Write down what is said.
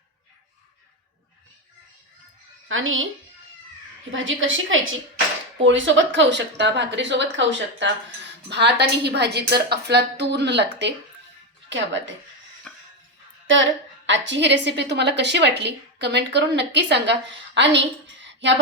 आणि ही भाजी कशी खायची? पोळीसोबत खाऊ शकता, भाकरीसोबत खाऊ शकता. भात आणि ही भाजी तर अफलातून लागते. क्या बात आहे. तर आजची ही रेसिपी तुम्हाला कशी वाटली कमेंट करून नक्की सांगा. आणि ह्या